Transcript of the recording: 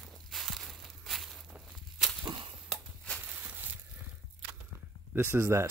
This is that